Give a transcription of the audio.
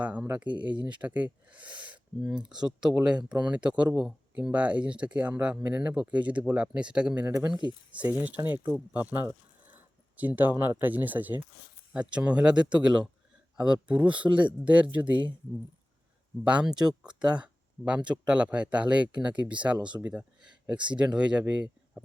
আমরা কি এই জিনিসটাকে সত্য বলে প্রমাণিত করব, কিংবা এই জিনিসটাকে আমরা মেনে নেব? কেউ যদি বলে, আপনি সেটাকে মেনে নেবেন কি? সেই জিনিসটা নিয়ে একটু ভাবনার, চিন্তা ভাবনার একটা জিনিস আছে। আচ্ছা, মহিলাদের তো গেল, আবার পুরুষদের যদি বাম চোখটা লাফায়, তাহলে কি নাকি বিশাল অসুবিধা, অ্যাক্সিডেন্ট হয়ে যাবে।